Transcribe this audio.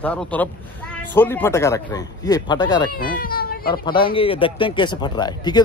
चारों तरफ सोली फटाका रख रहे हैं, ये फटाका रख रहे हैं और फटाएंगे, ये देखते हैं कैसे फट रहा है। ठीक है।